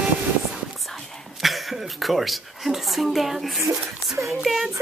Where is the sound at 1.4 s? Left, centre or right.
Centre.